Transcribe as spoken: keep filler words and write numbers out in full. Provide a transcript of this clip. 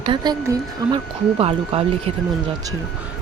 হঠাৎ একদিন আমার খুব আলু কাবলি খেতে মন যাচ্ছিলো।